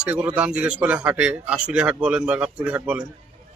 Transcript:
আজকে গরুর দাম জিজ্ঞেস করলে হাটে, আশুলিয়া হাট বলেন বা গাবতলী হাট বলেন,